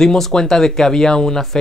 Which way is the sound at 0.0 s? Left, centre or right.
Centre.